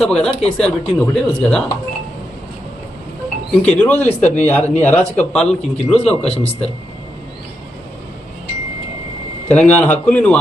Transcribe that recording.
సభ కదా కేసీఆర్ పెట్టింది, ఒకటే రోజు కదా. ఇంకెన్ని రోజులు ఇస్తారు నీ అరాచక పాలనకి? ఇంకెన్ని రోజులు అవకాశం ఇస్తారు? తెలంగాణ హక్కుల్ని నువ్వు.